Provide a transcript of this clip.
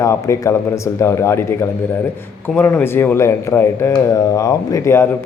நான் அப்படியே கிளம்புறேன்னு சொல்லிட்டு அவர் ஆடிட்டே கிளம்பிடுறாரு. குமரனும் விஜயும் உள்ளே என்டர் ஆகிட்டு ஆம்லேட் யார்?